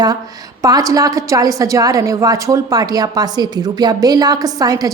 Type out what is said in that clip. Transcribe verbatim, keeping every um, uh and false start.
પાંચ લાખ ચાળીસ હજાર અને વાછોલ પાટિયા પાસેથી રૂપિયા બે લાખ સાઠ.